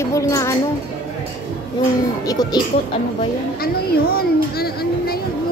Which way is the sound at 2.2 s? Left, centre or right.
Centre.